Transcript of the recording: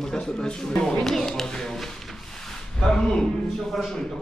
Там, ну, все хорошо.